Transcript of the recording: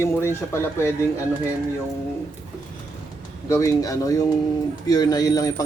Hindi mo rin siya pala pwedeng anuhin yung gawing ano, yung pure na yun lang yung.